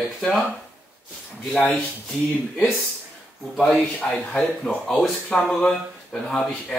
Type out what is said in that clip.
Vektor gleich dem ist, wobei ich ein halb noch ausklammere, dann habe ich